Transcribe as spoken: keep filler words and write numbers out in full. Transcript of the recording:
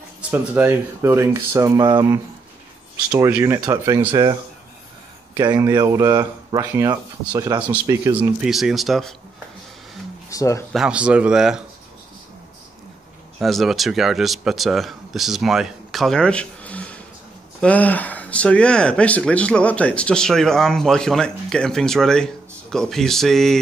Spent today building some um, storage unit type things here, getting the old uh, racking up so I could have some speakers and P C and stuff. So the house is over there. There's there are two garages, but uh, this is my car garage. Uh, so yeah, basically just little updates, just show you that I'm working on it, getting things ready. Got the P C.